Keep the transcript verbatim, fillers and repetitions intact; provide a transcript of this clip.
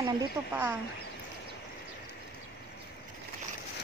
Nandito pa.